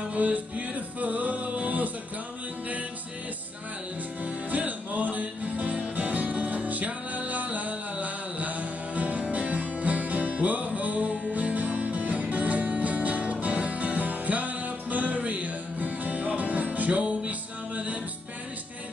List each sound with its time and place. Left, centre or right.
0.1 s music: right
4.2 s music: right